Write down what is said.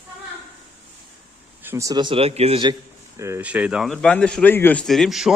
Şimdi sıra sıra gezecek Şeyda Nur. Ben de şurayı göstereyim. Şu